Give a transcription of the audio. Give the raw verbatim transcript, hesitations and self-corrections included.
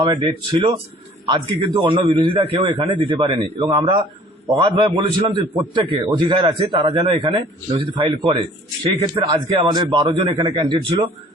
Date ছিল। আজকে কিন্তু অন্য বিরোধীরা কেউ এখানে দিতে পারেনি এবং আমরা অগাধভাবে বলেছিলাম যে প্রত্যেকে অধিকার আছে, তারা যেন এখানে নমিনেশন ফাইল করে। সেই ক্ষেত্রে আজকে আমাদের বারো জন এখানে ক্যান্ডিডেট ছিল।